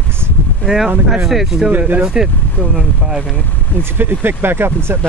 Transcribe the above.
Yeah, on the ground. I still another 5 in it. It picked back up and set back.